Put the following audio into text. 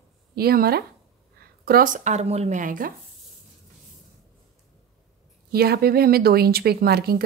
ये हमारा cross armhole में आएगा। यहाँ पे भी हमें 2 इंच पे एक मार्किंग।